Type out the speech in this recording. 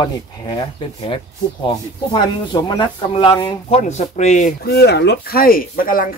นี่แผลเป็นแผลผู้พองผู้พันสมนัสกำลังพ่นสเปรย์เพื่อลดไข้มันกำลัง